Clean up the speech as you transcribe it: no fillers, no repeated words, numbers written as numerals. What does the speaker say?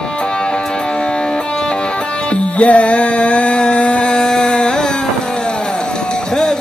Yeah.